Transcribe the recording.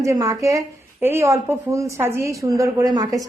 যে মাকে এই অল্প ফুল সাজিয়েই সুন্দর করে মাকে।